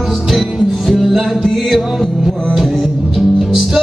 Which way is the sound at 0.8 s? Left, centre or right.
Centre.